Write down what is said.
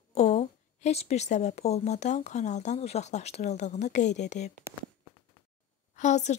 O, heç bir səbəb olmadan kanaldan uzaqlaşdırıldığını qeyd edib. Hazırda.